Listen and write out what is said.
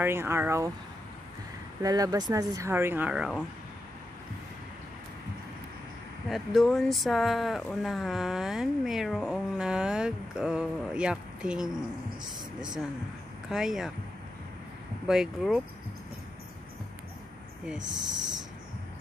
Haring Araw. Lalabas na si Haring Araw. At doon sa unahan, mayroong nag yachting. Kayak by group. Yes.